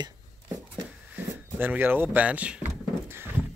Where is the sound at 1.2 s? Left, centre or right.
Right.